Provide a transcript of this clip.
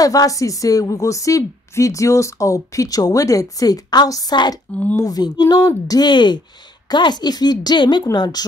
Ever see say we go see videos or picture wey dem take outside moving? E no dey. Guys, if e dey, make una drop.